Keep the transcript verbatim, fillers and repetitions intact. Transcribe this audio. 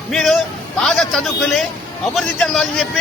మీరు బాగా చదువుకుని అభివృద్ధి చెందాలని చెప్పి.